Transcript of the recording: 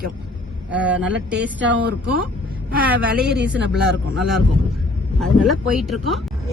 நல்ல டேஸ்டாகவும் இருக்கும், விலையும் ரீசனபிளாக இருக்கும், நல்லா இருக்கும். அதனால போயிட்டு இருக்கோம்.